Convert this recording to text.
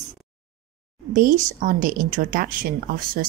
Based on the introduction of